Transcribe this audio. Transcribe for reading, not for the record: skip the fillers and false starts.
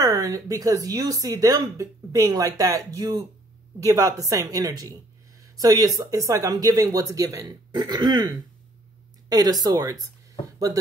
Because you see them being like that, you give out the same energy. So it's like I'm giving what's given. Eight of Swords. But the